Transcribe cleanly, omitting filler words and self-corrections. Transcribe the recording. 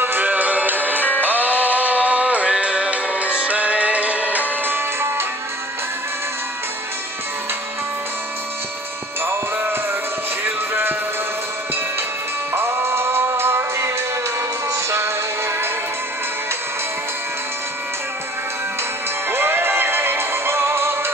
Are insane. All the children are insane. Waiting for.